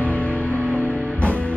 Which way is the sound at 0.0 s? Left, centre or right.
Left.